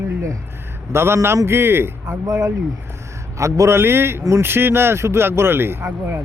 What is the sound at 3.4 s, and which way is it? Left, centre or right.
Speech, right.